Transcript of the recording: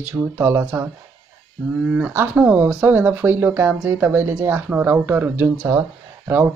छु, तल छ। आफ्नो सबैभन्दा पहिलो काम चाहिँ तपाईले चाहिँ आफ्नो राउटर जुन छ।